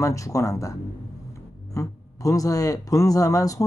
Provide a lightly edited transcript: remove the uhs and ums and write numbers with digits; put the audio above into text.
죽어난다. 응? 본사만 손.